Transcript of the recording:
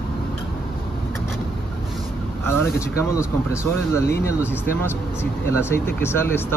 A la hora que checamos los compresores, las líneas, los sistemas, si el aceite que sale está